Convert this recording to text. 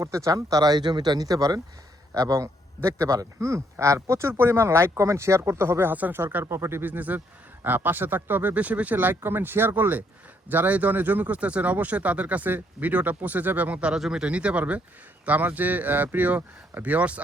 করতে চান তারা এই জমিটা নিতে পারেন এবং দেখতে পারেন। আর প্রচুর পরিমাণ like comment share করতে হবে। হাসান সরকার প্রপার্টি বিজনেসের পাশে থাকতে হবে। বেশি বেশি like comment share করলে যারা এই ধরনের জমি খুঁজতেছেন অবশ্যই তাদের কাছে ভিডিওটা পৌঁছে যাবে এবং তারা জমিটা নিতে পারবে। তো আমার যে প্রিয় ভিউয়ার্স।